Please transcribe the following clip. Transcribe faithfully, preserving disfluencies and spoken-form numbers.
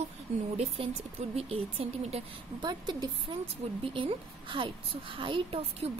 No difference, it would be eight centimeter, but the difference would be in height. So height of cube.